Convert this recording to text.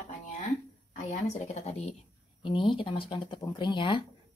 Apanya? Ayam yang sudah kita tadi ini kita masukkan ke tepung kering ya.